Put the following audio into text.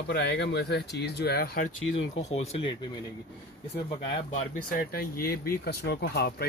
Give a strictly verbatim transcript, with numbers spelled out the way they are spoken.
पर आएगा मुझे चीज़ जो है हर चीज़ उनको होलसेल रेट पे मिलेगी। इसमें बकाया बारबी सेट है, ये भी कस्टमर को हाफ प्राइस।